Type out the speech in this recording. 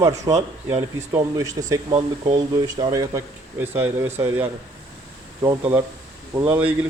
Var şu an. Yani pistondu, işte sekmandı, koldu, işte ara yatak vesaire vesaire yani contalar. Bunlarla ilgili.